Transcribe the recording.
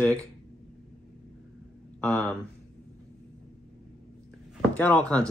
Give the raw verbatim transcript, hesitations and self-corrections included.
Um, got all kinds of